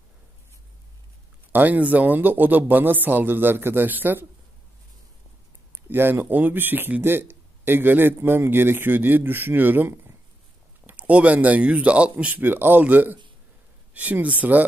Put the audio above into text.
Aynı zamanda o da bana saldırdı arkadaşlar. Yani onu bir şekilde egale etmem gerekiyor diye düşünüyorum. O benden %61 aldı. Şimdi sıra